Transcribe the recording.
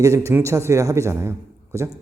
이게 지금 등차 수열의 합이잖아요. 그죠?